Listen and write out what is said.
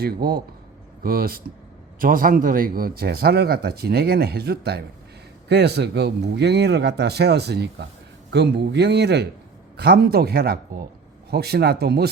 가지고 그 조상들의 그 제사를 갖다 지내게는 해줬다. 그래서 그 무경이를 갖다 세웠으니까 그 무경이를 감독해라고 혹시나 또.